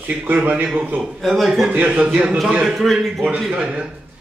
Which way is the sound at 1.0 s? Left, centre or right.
Centre.